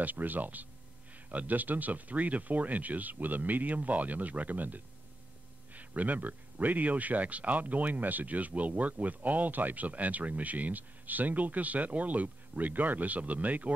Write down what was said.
Best results. A distance of 3 to 4 inches with a medium volume is recommended. Remember, RadioShack's outgoing messages will work with all types of answering machines, single cassette or loop, regardless of the make or